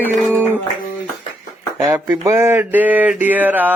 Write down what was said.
You. Happy birthday, dear.